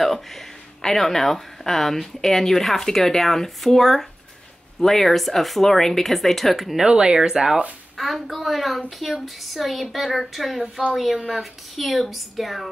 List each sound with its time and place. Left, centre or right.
0.0 s speech: centre
6.8 s speech: right
8.0 s speech: centre